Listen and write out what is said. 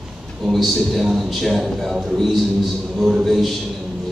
When we sit down and chat about the reasons and the motivation and the